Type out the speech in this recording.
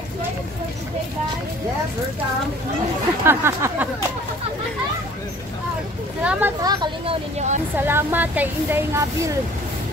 Yes, welcome. Salamat ha, kalingaw ninyo. Salamat kay Inday Ngabil.